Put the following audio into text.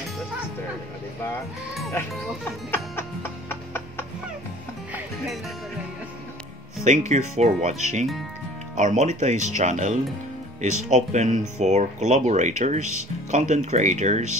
Sister, o, diba? Ganun pala yun. Thank you for watching. Our monetized channel is open for collaborators, content creators,